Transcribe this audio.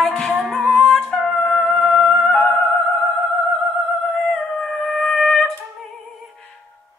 I cannot fly. Let me.